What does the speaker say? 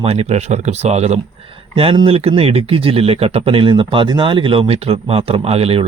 മാന്യപ്രേക്ഷകർക്കും സ്വാഗതം. ഞാനിന്ന് നിൽക്കുന്ന ഇടുക്കി ജില്ലയിലെ കട്ടപ്പനയിൽ നിന്ന് 14 കിലോമീറ്റർ മാത്രം അകലെയുള്ള